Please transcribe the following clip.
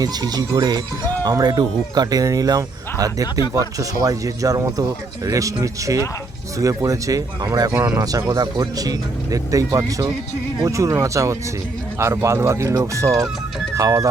ছিছি করে আমরা একটু হুক্কা টেনে নিলাম। আর দেখতেই পাচ্ছ সবাই যে যার মতো রেস্ট নিচ্ছে, শুয়ে পড়েছে। আমরা এখনও নাচা কোদা করছি, দেখতেই পাচ্ছ প্রচুর নাচা হচ্ছে। আর বাদবাকি লোক সব খাওয়া দাওয়া।